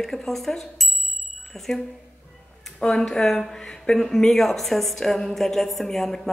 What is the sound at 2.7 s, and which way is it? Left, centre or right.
Speech, centre.